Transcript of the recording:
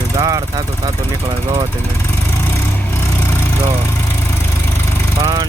ઝાડ થતું થતું નીકળે. જો તમે જો પણ.